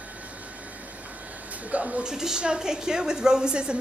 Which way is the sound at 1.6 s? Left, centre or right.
Right.